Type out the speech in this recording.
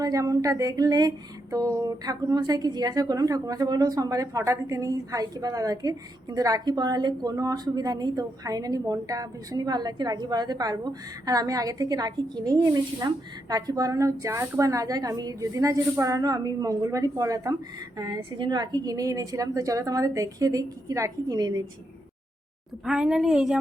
যেমনটা দেখলে, তো ঠাকুরমশাইকে জিজ্ঞাসা করলাম, ঠাকুরমশাই বললো সোমবারে ফোঁটা দিতে নেই ভাইকে বা দাদাকে, কিন্তু রাখি পরালে কোনো অসুবিধা নেই। তো ফাইনালি মনটা ভীষণই ভালো লাগছে, রাখি পরাতে পারবো। আর আমি আগে থেকে রাখি কিনেই এনেছিলাম, রাখি পরানো যাক বা না যাক, আমি যদি না যেহেতু পরানো, আমি মঙ্গলবারই পরাতাম, সেই জন্য রাখি কিনে এনেছিলাম। তো চলো তোমাদের দেখিয়ে দিই কী কী রাখি কিনে এনেছি। তো ফাইনালি এই যে।